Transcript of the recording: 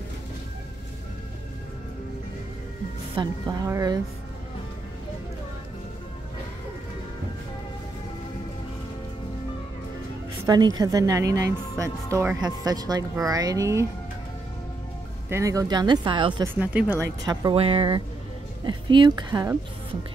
Sunflowers. It's funny because the 99-cent store has such like variety. Then I go down this aisle, it's just nothing but like Tupperware, a few cups.